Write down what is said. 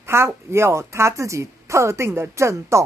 它也有它自己特定的震动。